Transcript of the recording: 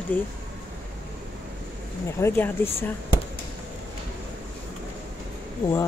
Mais regardez ça. Wow.